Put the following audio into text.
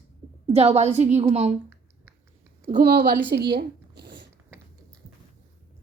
যাও বালিশে গিয়ে ঘুমাও, ঘুমাও বালিশে গিয়ে।